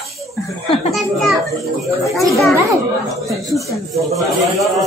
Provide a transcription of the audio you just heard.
गंदा है।